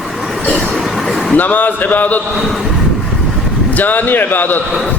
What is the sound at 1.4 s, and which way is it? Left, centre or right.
Speech, left.